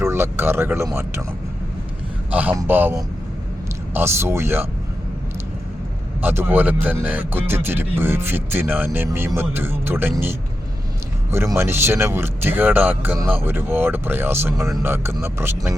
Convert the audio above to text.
ഉള്ള കറകൾ മാറ്റണം. അഹംഭാവം, അസൂയ, അതുപോലെ തന്നെ കുത്തിത്തിരിപ്പ്, ഫിത്തിന, നമീമത്ത് തുടങ്ങി ഒരു മനുഷ്യനെ വൃത്തികേടാക്കുന്ന ഒരുപാട് പ്രയാസങ്ങൾ ഉണ്ടാക്കുന്ന പ്രശ്നങ്ങൾ.